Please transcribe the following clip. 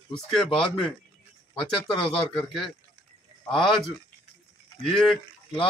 उसके बाद में 75,000 करके आज 1 लाख।